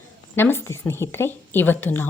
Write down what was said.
ನಮಸ್ತೆ ಸ್ನೇಹಿತರೆ, ಇವತ್ತು ನಾವು.